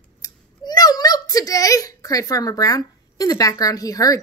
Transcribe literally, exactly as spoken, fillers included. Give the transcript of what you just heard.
No milk today, cried Farmer Brown. In the background he heard